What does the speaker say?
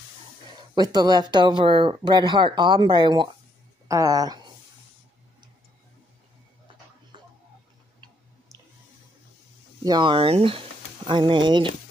With the leftover Red Heart Ombre yarn, I made.